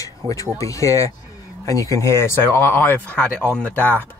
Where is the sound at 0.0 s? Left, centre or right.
Left; by 4.1 s centre.